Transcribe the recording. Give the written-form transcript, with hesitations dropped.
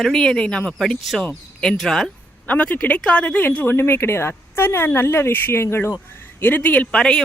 அருளியதை நாம் படித்தோம் என்றால் நமக்கு கிடைக்காதது என்று ஒன்றுமே கிடையாது. அத்தனை நல்ல விஷயங்களும் இறுதியில் பறையும்.